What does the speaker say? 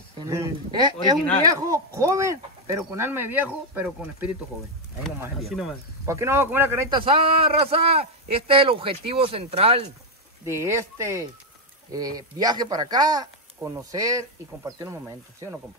Es un viejo joven, pero con alma de viejo, pero con espíritu joven. Ahí nomás el viejo. Así nomás. ¿Por qué no vamos a comer una carnita asada, raza? Este es el objetivo central de este viaje para acá, conocer y compartir un momento, ¿sí o no, compa?